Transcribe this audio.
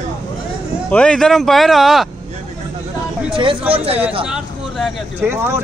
ओए इधर अंपायर आ। 6 स्कोर चाहिए था। 4 स्कोर रह गया। 6 स्कोर।